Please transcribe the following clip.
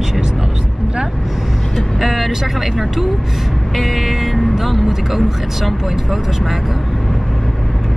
En alles erop en eraan. Dus daar gaan we even naartoe. En dan moet ik ook nog at some point foto's maken.